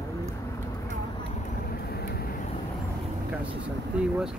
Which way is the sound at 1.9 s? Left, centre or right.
Left.